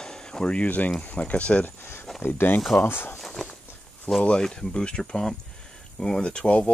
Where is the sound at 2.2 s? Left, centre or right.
Left.